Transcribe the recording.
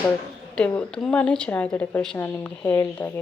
ತುಂಬಾ ಚೆನ್ನಾಗಿತ್ತು ಡೆಕೋರೇಷನ್, ನಾನು ನಿಮಗೆ ಹೇಳ್ದಾಗೆ.